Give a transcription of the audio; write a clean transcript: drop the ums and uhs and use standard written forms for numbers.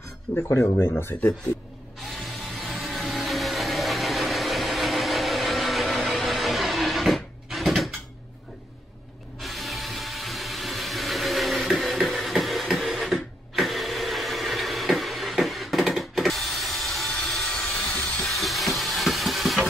で、これを上に乗せてっていう。